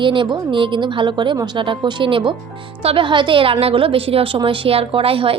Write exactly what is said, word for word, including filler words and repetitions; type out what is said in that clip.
নেব, নিয়ে কিন্তু ভালো করে মশলাটা কষিয়ে নেব। তবে হয়তো এই রান্নাগুলো বেশিরভাগ সময় শেয়ার করাই হয়।